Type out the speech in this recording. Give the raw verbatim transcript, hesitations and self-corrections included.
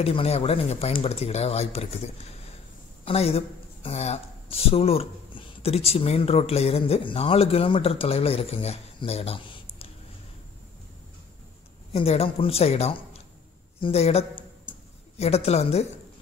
மனையாக கூட நீங்கள் பயன்படுத்திக்கிட வாய்ப்பு இருக்குது. ஆனால் இது சூலூர் திருச்சி மெயின் ரோட்டில் இருந்து நாலு கிலோமீட்டர் தொலைவில் இருக்குங்க இந்த இடம். இந்த இடம் புன்ச இடம். இந்த இட இடத்துல வந்து.